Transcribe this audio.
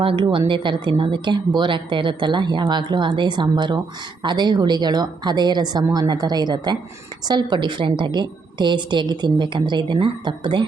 ಯಾವಾಗಲೂ ಒಂದೇ ಥರ ತಿನ್ನೋದಕ್ಕೆ ಬೋರ್ ಆಗ್ತಾ ಇರುತ್ತಲ್ಲ, ಯಾವಾಗಲೂ ಅದೇ ಸಾಂಬಾರು, ಅದೇ ಹುಳಿಗಳು, ಅದೇ ರಸಮು ಅನ್ನೋ ಥರ ಇರುತ್ತೆ. ಸ್ವಲ್ಪ ಡಿಫ್ರೆಂಟಾಗಿ ಟೇಸ್ಟಿಯಾಗಿ ತಿನ್ನಬೇಕಂದ್ರೆ ಇದನ್ನು ತಪ್ಪದೆ.